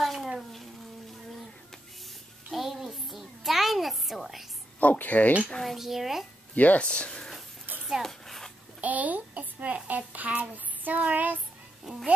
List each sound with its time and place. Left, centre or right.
0.0 s a sound: centre
0.4 s frying: centre
2.5 s a sound: centre
4.7 s speech: left
5.6 s speech: centre
6.5 s speech: left
6.9 s speech: left
7.8 s a sound: centre
8.8 s a child's voice: right
9.8 s child singing: right
11.9 s speech: centre